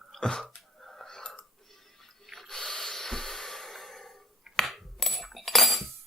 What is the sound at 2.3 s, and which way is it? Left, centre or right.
Snort, centre.